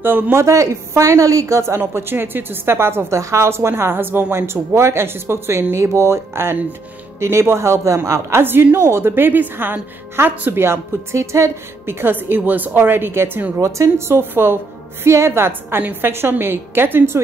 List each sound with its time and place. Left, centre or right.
0.0 s a woman's voice: right
0.4 s a woman's voice: right
2.0 s a woman's voice: right
3.2 s a woman's voice: right
13.6 s a woman's voice: right